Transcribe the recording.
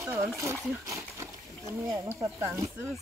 Todo el sucio. Tenía no está tan sucio.